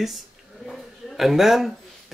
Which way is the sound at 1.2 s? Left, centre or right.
Centre.